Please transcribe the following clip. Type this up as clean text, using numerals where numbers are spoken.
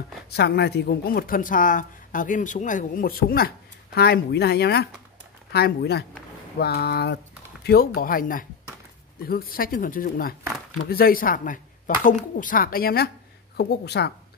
Sạc này thì gồm có một thân xa, cái súng này gồm có một súng này, hai mũi này anh em nhé, hai mũi này và phiếu bảo hành này, sách hướng dẫn sử dụng này, một cái dây sạc này và không có cục sạc anh em nhé, không có cục sạc.